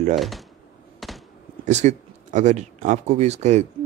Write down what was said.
रहा है। इसके अगर आपको भी इसका।